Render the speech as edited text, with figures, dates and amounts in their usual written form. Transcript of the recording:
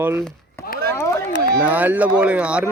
நல்ல போலிங்.